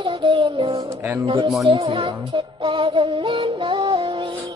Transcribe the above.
And good morning to you all.